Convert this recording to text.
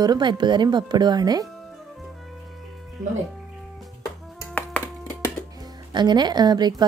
ചോറും പരിപ്പ് കറിയും പപ്പടവുമാണ്. അങ്ങനെ ബ്രേക്ക്ഫാസ്റ്റ്.